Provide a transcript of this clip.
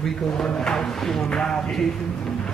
Rico in the house doing live taping.